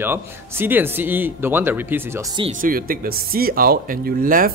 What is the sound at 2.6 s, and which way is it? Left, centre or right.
Speech, right.